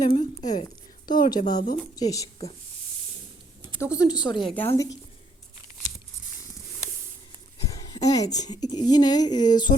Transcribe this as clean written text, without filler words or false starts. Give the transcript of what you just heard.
Mi? Evet. Doğru cevabım C şıkkı. Dokuzuncu soruya geldik. Evet, yine soru.